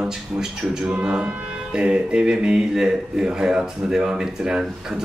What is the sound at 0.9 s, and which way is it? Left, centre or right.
Music, right.